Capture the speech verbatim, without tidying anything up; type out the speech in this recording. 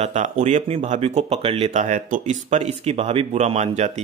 और ये अपनी भाभी को पकड़ लेता है तो इस पर इसकी भाभी बुरा मान जाती।